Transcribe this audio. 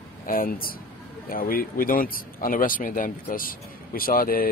And yeah, we don't underestimate them because we saw they